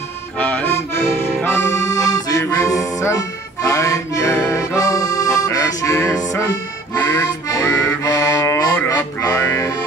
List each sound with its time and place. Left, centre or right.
0.4 s accordion: left
1.9 s accordion: left
2.4 s music: left
3.6 s accordion: left
7.4 s music: left
8.8 s speech: left